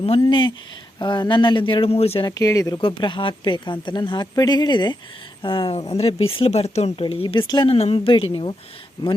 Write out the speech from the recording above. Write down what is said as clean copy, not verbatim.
ಮೊನ್ನೆ ನನ್ನಲ್ಲಿ ಒಂದು 2-3 ಜನ ಕೇಳಿದರು ಗೊಬ್ಬರ ಹಾಕಬೇಕಾ ಅಂತ. ನಾನು ಹಾಕಬೇಡಿ ಹೇಳಿದೆ. ಅಂದರೆ ಬಿಸಿಲು ಬರ್ತಾ ಉಂಟು ಹೇಳಿ. ಈ ಬಿಸಿಲನ್ನು ನಂಬಬೇಡಿ ನೀವು. ಮೊನ್ನೆ.